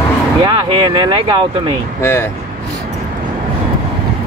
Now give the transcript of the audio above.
E a ré, né? Legal também. É.